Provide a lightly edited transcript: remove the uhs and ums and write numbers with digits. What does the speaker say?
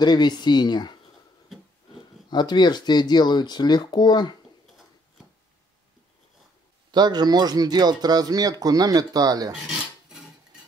Древесине. Отверстия делаются легко. Также можно делать разметку на металле.